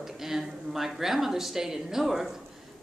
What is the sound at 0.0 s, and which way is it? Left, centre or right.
A woman's voice, centre.